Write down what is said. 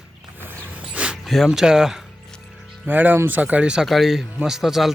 हे आमच्या मॅडम सकाळी सकाळी मस्त चाल.